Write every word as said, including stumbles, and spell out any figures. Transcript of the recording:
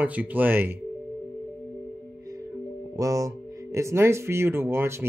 Watch you play. Well, it's nice for you to watch me.